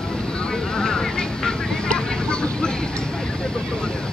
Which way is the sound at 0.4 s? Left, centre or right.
Centre.